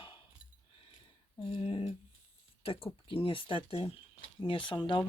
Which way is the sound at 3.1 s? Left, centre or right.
Left.